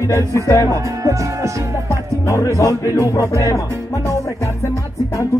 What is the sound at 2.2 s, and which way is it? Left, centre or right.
Music, left.